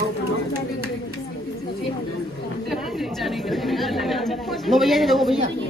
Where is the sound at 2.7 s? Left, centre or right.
Centre.